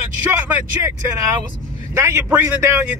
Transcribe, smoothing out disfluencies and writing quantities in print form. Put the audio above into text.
Short my check 10 hours. Now you're breathing down your